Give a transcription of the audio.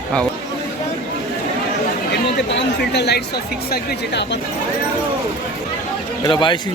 এর মধ্যে pump, filter, light সব ফিক্স থাকবে, যেটা আপাতত। এটা 22।